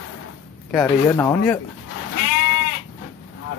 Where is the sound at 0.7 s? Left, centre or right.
Centre.